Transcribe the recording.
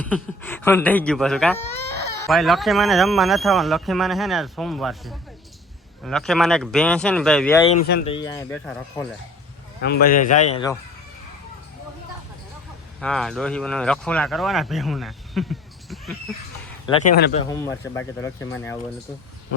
હું થઈ ગયું પાછું કા ભાઈ. લખીમાને જમવા ન થવાનું. લખીમાને છે ને આજ સોમવાર છે. લખીમાને એક ભેંસ છે ને ભાઈ, વ્યાયામ છે ને, તો એ અહીંયા બેઠા રખોલે. આમ બધે જાય જો. હા, ડોહી બનાવે રખોલા કરવાના ભેહુના. લખીમાને ભાઈ સોમવાર છે, બાકી તો લખીમાને આવવાનું હતું.